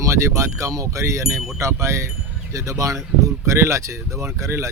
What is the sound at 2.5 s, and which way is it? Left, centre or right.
Speech, right.